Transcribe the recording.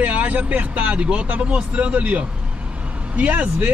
Embreagem apertada, igual eu tava mostrando ali, ó. E às vezes